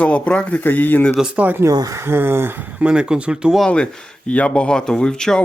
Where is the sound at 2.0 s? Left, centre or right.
Right.